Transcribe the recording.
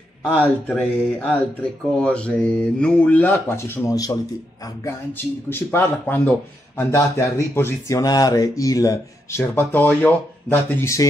Altre cose nulla, qua ci sono i soliti agganci di cui si parla. Quando andate a riposizionare il serbatoio, dategli